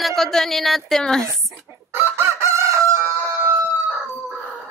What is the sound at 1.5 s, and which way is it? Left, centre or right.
Chicken, right.